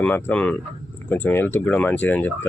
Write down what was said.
మాత్రం కొంచెం హెల్త్ కూడా మంచిదని చెప్తారు.